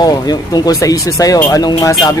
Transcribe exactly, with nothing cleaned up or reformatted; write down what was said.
Yung tungkol sa issue sa'yo, anong masabi?